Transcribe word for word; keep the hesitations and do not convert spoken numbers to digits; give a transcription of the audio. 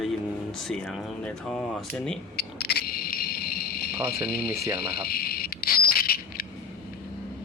ได้ยินเสียงในท่อเส้นนี้ ท่อเส้นนี้มีเสียงนะครับ